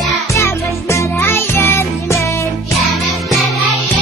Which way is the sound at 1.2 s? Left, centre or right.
Left.